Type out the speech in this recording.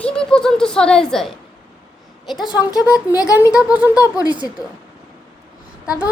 পর্যন্ত ছড়ায় যায়। এটা সংক্ষেপে 1 মেগামিটার পর্যন্ত পরিচিত। তারপর।